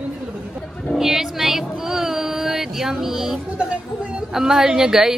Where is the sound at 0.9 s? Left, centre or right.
Centre.